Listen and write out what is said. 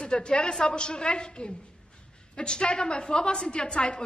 Ich der Theres aber schon recht geben. Jetzt stell dir mal vor, was in der Zeit